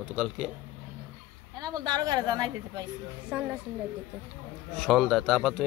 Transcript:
গতকালকে সন্ধ্যার দিকে। সন্ধ্যায়। তারপর তুমি।